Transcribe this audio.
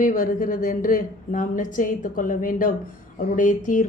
வருகிறது என்று நாம் நிச்சயித்து கொள்ள வேண்டும். அவருடைய தீர்வு.